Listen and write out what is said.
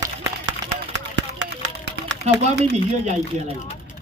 คำว่าไม่มีเยื่อใยคืออะไร?